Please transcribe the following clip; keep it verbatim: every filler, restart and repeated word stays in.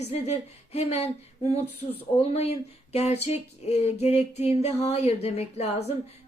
Gizlidir. Hemen umutsuz olmayın. Gerçek e, gerektiğinde hayır demek lazım.